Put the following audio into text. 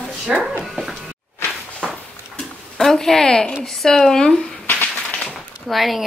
Sure. Okay, so lighting.